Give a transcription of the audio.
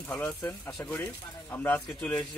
ভালো আছেন আশা করি। আমরা আজকে চলে এসেছি।